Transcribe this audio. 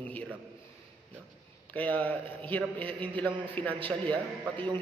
Hirap. No? Kaya hirap hindi lang financially, pati yung